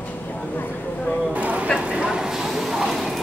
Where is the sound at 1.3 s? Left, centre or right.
Right.